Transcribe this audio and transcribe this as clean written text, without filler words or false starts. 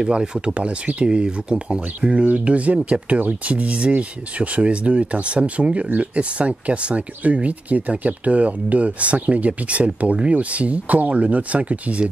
Voir les photos par la suite et vous comprendrez. Le deuxième capteur utilisé sur ce S2 est un Samsung, le S5K5 E8, qui est un capteur de 5 mégapixels pour lui aussi, quand le Note 5 utilisait